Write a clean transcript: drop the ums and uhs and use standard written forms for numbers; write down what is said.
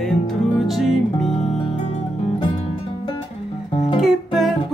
Dentro de mim que perco.